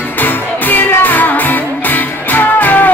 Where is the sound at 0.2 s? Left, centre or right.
Left.